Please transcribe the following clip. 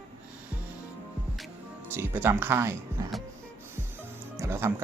สีประจำค่ายนะครับ เดี๋ยวเราทำ